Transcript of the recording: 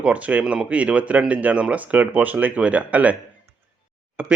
കുറച്ച് കഴിയുമ്പോൾ നമുക്ക് 22 ഇഞ്ചാണ് നമ്മളെ സ്കേർട്ട് പോർഷനിലേക്ക് വരിക അല്ലേ.